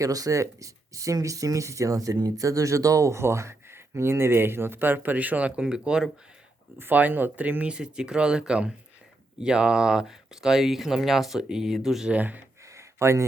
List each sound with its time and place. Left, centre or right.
0.0 s speech: right; by 6.1 s centre
6.7 s speech: right; by 12.1 s centre
12.1 s speech: right
12.7 s a sound: right